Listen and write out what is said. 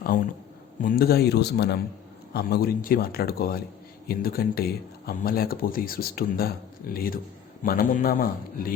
అవును, ముందుగా ఈరోజు మనం అమ్మ గురించి మాట్లాడుకోవాలి. ఎందుకంటే అమ్మ లేకపోతే ఈ సృష్టి ఉందా? లేదు. మనమున్నామా? లేదు.